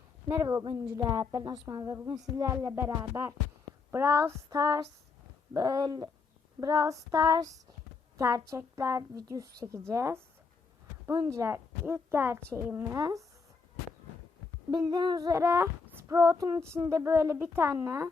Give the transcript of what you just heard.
Merhaba oyuncular, ben Osman ve bugün sizlerle beraber Brawl Stars gerçekler videosu çekeceğiz. Oyuncular, ilk gerçeğimiz bildiğiniz üzere Sprout'un içinde böyle bir tane.